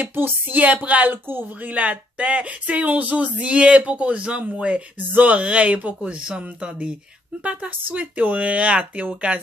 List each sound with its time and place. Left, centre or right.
0.1 s speech: right
1.1 s speech: right
1.7 s speech: right
5.1 s speech: right
6.0 s speech: right